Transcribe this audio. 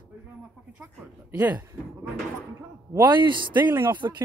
Yeah. Why are you stealing off the